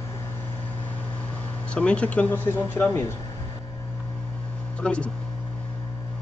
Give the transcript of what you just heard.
Somente aqui onde vocês vão tirar mesmo.